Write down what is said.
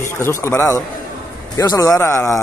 Jesús Alvarado. Quiero saludar a